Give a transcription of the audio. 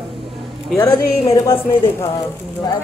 कियारा जी मेरे पास नहीं देखा।